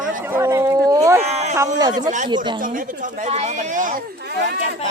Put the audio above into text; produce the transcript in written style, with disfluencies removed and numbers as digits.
โอ้ย ค่ำแล้วจะมากรีดหยัง ช่องไหน ไปช่องไหน